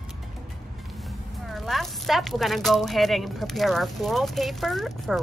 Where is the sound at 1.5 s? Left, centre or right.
Centre.